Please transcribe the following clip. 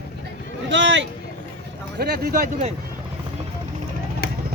হৃদয়, হৃদয়, দূরে।